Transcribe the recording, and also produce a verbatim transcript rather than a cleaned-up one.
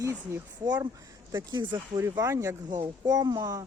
Різних форм таких захворювань, як глаукома.